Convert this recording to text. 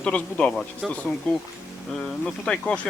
To rozbudować w stosunku, no tutaj kosz.